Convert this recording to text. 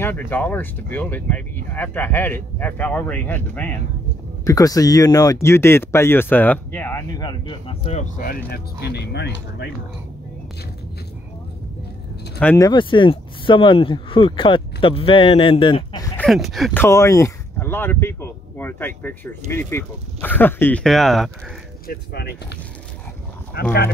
$300 to build it, maybe, you know, after I had it, after I already had the van. Because you know you did by yourself. Yeah, I knew how to do it myself, so I didn't have to spend any money for labor. I never seen someone who cut the van and then towing. A lot of people want to take pictures. Many people. Yeah. It's funny. I'm kind of